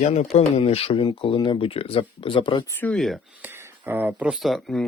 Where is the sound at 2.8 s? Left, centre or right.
Left.